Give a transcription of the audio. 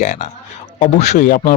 যায় না। অবশ্যই আপনার।